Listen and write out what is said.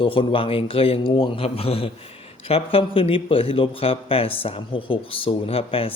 ตัวคนวางเองก็ยังง่วงครับ ครับค่ำคืนนี้เปิดที่ลบครับ 83660ครับ